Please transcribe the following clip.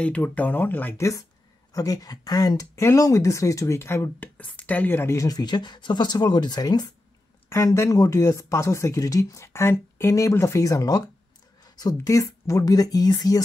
It would turn on like this. Okay, and along with this Raise tweak, I would tell you an additional feature. So first of all, go to settings and then go to the password security and enable the face unlock. So this would be the easiest.